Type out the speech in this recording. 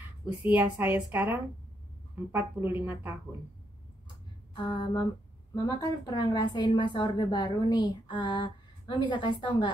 Usia saya sekarang 45 tahun. Mama kan pernah ngerasain masa Orde Baru nih. Mama bisa kasih tau nggak?